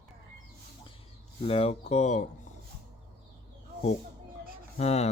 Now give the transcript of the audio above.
แล้วก็ 6 5